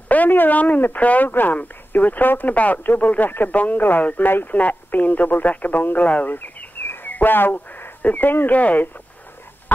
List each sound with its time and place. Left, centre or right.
0.1 s speech: left
4.5 s speech: left
6.3 s bird: left
7.1 s speech: left